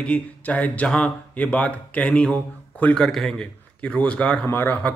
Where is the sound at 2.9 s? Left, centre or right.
Centre.